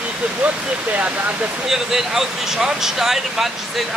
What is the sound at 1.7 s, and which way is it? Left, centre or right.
Speech, centre.